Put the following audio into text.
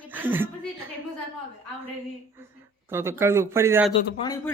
પછી એટલે કઈ મજા ન આવે, આવડે નહીં પછી. તો કળયુગ ફરી જાય તો પાણી.